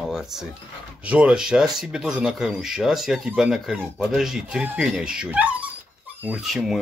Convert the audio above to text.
Молодцы. Жора, сейчас себе тоже накормлю. Сейчас я тебя накормлю. Подожди, терпение чуть. Ой, мой.